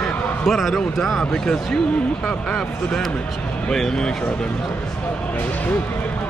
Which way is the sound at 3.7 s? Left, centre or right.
Centre.